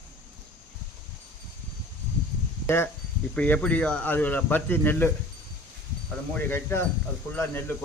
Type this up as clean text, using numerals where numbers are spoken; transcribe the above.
இப்போ எப்படி அது பத்தி நெல் அதை மூடி கட்டா அது ஃபுல்லாக நெல்.